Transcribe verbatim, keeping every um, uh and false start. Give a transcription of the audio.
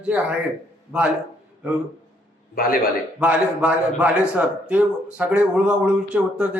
जे आहेत भाले भाले भाले. भाले भाले भाले सर, ते सगळे उळवा उळवीचे उत्तर.